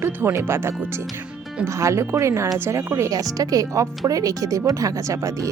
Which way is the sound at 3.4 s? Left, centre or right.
Right.